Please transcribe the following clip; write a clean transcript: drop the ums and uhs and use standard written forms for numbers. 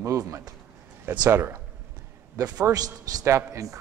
Movement, etc. The first step in